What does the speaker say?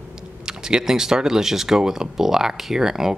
To get things started, let's just go with a black here, and we'll